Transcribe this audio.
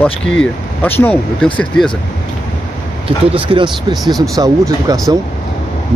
Acho não, eu tenho certeza que todas as crianças precisam de saúde, educação.